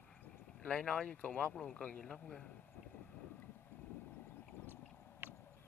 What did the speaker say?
Lấy nói với cùng ốc luôn, cần gì lắm ra.